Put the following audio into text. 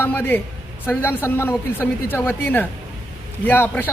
मध्ये संविधान सन्मान वकील समितीच्या वतीनं या प्रशासन.